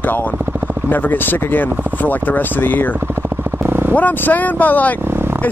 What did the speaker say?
Gone. Never get sick again for like the rest of the year. What I'm saying by like,